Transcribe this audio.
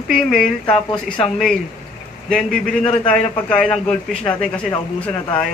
Female, tapos isang male. Then bibili na rin tayo ng pagkain ng goldfish natin kasi naubusan na tayo.